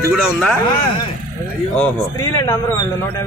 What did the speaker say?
ఇది కూడా ఉందా? ఓహో. స్త్రీలండి అందరూ వాళ్ళు. 150.